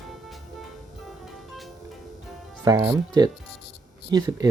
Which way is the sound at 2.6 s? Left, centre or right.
Centre.